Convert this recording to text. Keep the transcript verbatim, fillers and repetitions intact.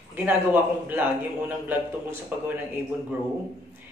Ginagawa kong vlog, yung unang vlog tungkol sa paggawa ng Avon Grow.